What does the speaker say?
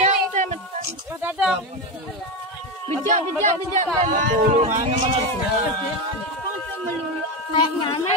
Bijak, bijak, bijak. Kayaknya.